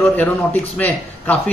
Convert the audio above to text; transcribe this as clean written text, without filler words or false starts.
Aeronautics में काफी।